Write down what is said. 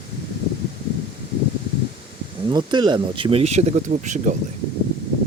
No tyle, no. Czy mieliście tego typu przygody?